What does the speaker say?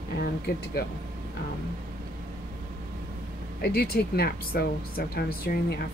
And good to go. I do take naps though sometimes during the